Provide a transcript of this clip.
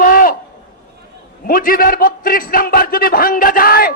মুজিবের 32 নাম্বার যদি ভাঙ্গা যায়।